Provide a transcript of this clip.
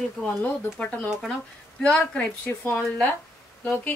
വന്നു. ദുപ്പട്ട നോക്കണം, pure crepe ഷിഫോണില് നോക്കി.